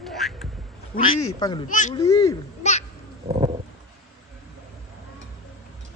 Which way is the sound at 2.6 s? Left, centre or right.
Left.